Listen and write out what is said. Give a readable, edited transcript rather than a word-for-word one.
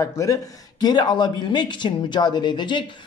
Toprakları geri alabilmek için mücadele edecek.